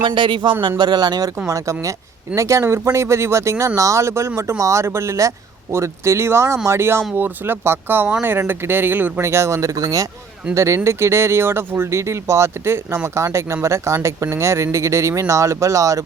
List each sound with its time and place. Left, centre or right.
0.0 s speech: right
0.8 s speech: right
1.5 s speech: right
9.2 s speech: right